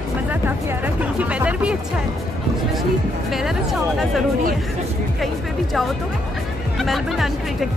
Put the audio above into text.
मज़ा काफ़ी आ रहा है क्योंकि वेदर भी अच्छा है। स्पेशली वेदर अच्छा होना ज़रूरी है कहीं पे भी जाओ तो। Melbourne unpredictable.